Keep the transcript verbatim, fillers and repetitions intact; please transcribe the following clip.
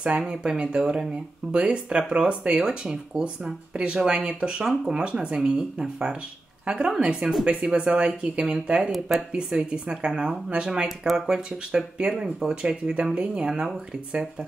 И помидорами. Быстро, просто и очень вкусно. При желании тушенку можно заменить на фарш. Огромное всем спасибо за лайки и комментарии. Подписывайтесь на канал, нажимайте колокольчик, чтобы первыми получать уведомления о новых рецептах.